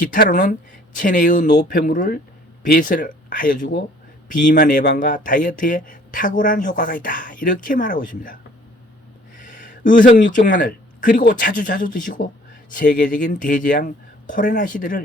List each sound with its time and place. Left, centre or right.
0.1 s speech: left
9.4 s speech: left